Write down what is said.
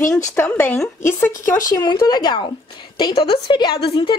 Gente, também, isso aqui que eu achei muito legal. Tem todos os feriados internacionais.